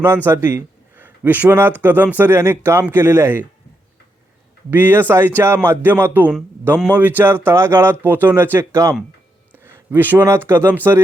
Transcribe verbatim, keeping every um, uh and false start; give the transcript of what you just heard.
तरुणांसाठी विश्वनाथ कदम सर यांनी काम केलेले आहे. बी एस आयच्या माध्यमातून धम्मविचार तळागाळात पोचवण्याचे काम विश्वनाथ कदम सर.